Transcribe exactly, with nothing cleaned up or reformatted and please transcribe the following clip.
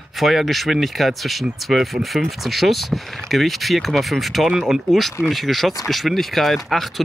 Feuergeschwindigkeit zwischen zwölf und fünfzehn Schuss, Gewicht vier Komma fünf Tonnen und ursprüngliche Geschossgeschwindigkeit.